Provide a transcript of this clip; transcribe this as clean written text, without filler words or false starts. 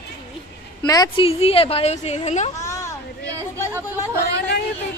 Maths easy है bio से, है ना?